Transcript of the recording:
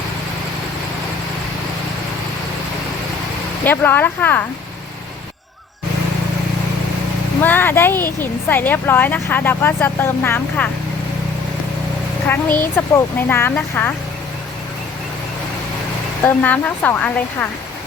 เรียบร้อยแล้วค่ะ เมื่อได้หินใส่เรียบร้อยนะคะดาวก็จะเติมน้ำค่ะ ครั้งนี้จะปลูกในน้ำนะคะ เติมน้ำทั้งสองอันเลยค่ะ